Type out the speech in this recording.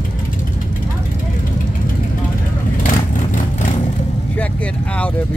Check it out, everybody.